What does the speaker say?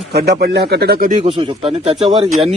खड्डा पडला, हा कटडा कधीही घुसू शकतो आणि त्याच्यावर यांनी.